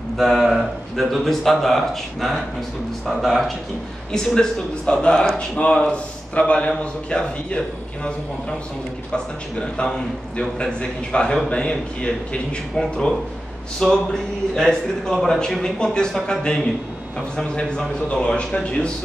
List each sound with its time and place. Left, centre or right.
0.2 s a man's voice: centre
4.1 s a man's voice: centre